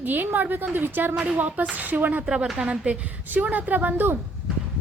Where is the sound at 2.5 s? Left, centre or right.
Right.